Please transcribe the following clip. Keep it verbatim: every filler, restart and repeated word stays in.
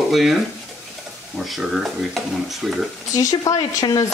In. More sugar if we want it sweeter. You should probably turn those.